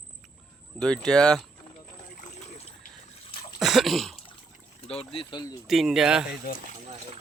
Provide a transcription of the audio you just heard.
দুইটা, তিনটা।